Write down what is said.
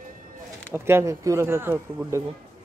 अब क्या क्यों रख रखा है उसको बुड्ढे को?